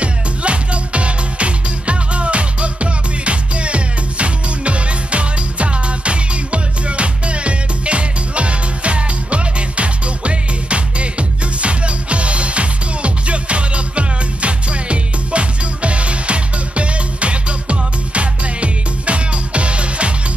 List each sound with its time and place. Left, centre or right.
0.0 s music: right